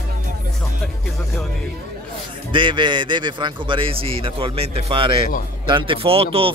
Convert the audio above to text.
Insomma, cosa devo dire? Deve Franco Baresi naturalmente fare tante foto.